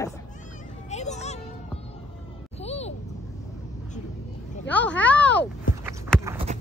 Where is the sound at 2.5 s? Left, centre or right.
Centre.